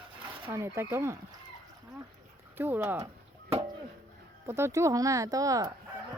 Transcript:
Ho niam tais koob, cub los? Puas tau cub hauv na tau?